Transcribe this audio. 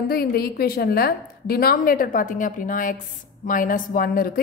வந்து இந்த ஈக்குவேஷனில் டினாமினேட்டர் பார்த்தீங்க அப்படின்னா x minus 1 இருக்குது.